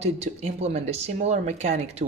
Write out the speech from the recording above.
To implement a similar mechanic to